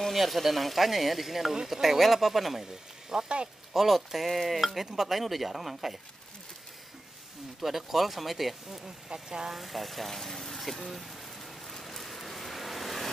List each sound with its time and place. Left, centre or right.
0.1 s speech: centre
2.6 s speech: centre
3.7 s speech: centre
7.6 s speech: centre
8.6 s speech: centre
9.5 s a sound: centre